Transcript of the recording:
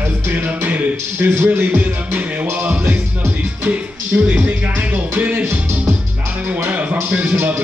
It's been a minute. It's really been a minute while I'm lacing up these kicks. You really think I ain't gonna finish? Not anywhere else. I'm finishing up.